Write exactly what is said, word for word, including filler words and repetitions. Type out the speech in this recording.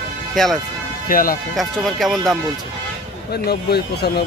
খেয়াল আছে? খেয়াল আছে। কাস্টমার কেমন দাম বলছে? ওই নব্বই পঁচানব্বই।